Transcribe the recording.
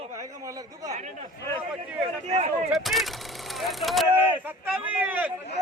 आहे का मालक? तू का? 26, 27.